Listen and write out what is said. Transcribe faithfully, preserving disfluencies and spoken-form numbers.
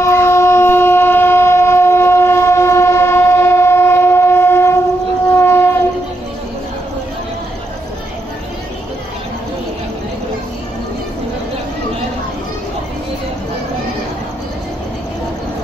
(no speech)